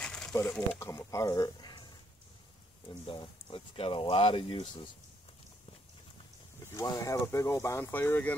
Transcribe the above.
But it won't come apart. And it's got a lot of uses. If you want to have a big old bonfire again